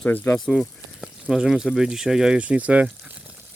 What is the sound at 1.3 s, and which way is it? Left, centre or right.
Speech, centre.